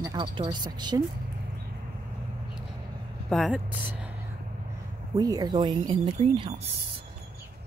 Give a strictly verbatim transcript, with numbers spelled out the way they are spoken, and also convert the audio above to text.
The outdoor section, but we are going in the greenhouse.